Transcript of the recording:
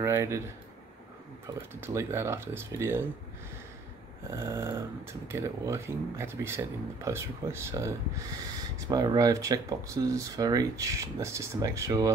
Generated. Probably have to delete that after this video to get it working. Had to be sent in the post request. So it's my array of checkboxes for each. That's just to make sure.